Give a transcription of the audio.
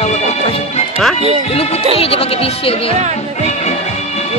Ha? Dulu putih je pakai t-shirt ni.